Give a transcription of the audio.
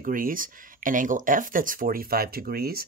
Degrees, an angle F that's 45 degrees.